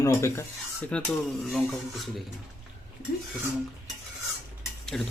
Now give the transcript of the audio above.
অপেক্ষা। এখানে তো লঙ্কা কিছু দেখি না, শুকনো লঙ্কা। এটা।